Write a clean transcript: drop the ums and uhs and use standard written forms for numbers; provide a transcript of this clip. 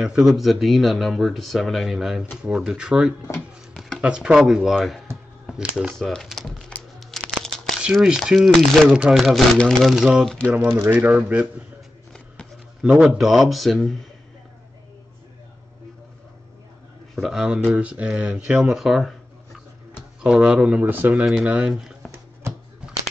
Philip Zadina numbered to 799 for Detroit. That's probably why. Because Series 2, these guys will probably have their young guns out, get them on the radar a bit. Noah Dobson for the Islanders, and Cale Makar, Colorado, number to 799.